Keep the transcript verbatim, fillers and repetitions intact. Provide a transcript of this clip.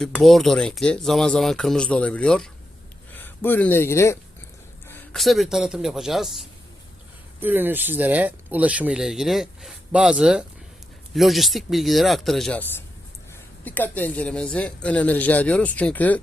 Bordo renkli, zaman zaman kırmızı da olabiliyor. Bu ürünle ilgili kısa bir tanıtım yapacağız. Ürünü sizlere ulaşımı ile ilgili bazı lojistik bilgileri aktaracağız. Dikkatle incelemenizi önemli rica ediyoruz. Çünkü